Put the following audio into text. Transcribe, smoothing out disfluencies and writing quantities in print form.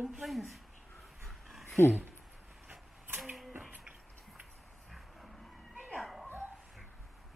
Dumplings.